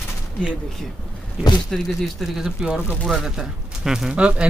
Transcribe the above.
ये देखिए इस तरीके से प्योर का पूरा रहता है। मतलब।